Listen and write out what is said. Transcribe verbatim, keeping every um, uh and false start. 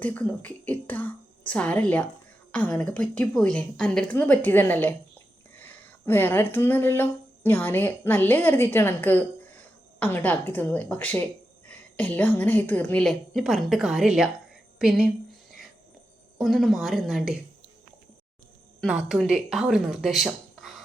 നോക്കി. ഇത്താ സാരല്ല, അങ്ങനൊക്കെ പറ്റിപ്പോയില്ലേ, എന്റെ അടുത്തുനിന്ന് പറ്റി തന്നെയല്ലേ, വേറെ അടുത്തുനിന്നല്ലല്ലോ. ഞാൻ നല്ല കരുതിയിട്ടാണ് എനിക്ക് അങ്ങോട്ട് ആക്കി തന്നത്. പക്ഷേ എല്ലാം അങ്ങനെ ആയി തീർന്നില്ലേ, ഇനി പറഞ്ഞിട്ട് കാര്യമില്ല. പിന്നെ ഒന്നൊന്ന് മാറി നിന്നാണ്ടേ നാത്തൂന്റെ ആ ഒരു നിർദ്ദേശം.